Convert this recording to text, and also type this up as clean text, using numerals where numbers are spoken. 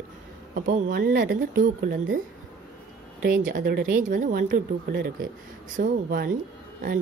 அப்போது 1லேருந்து 2க்குள்ளேருந்து ரேஞ்ச், அதோட ரேஞ்ச் வந்து 1 to 2க்குள்ளே இருக்குது. So 1 and.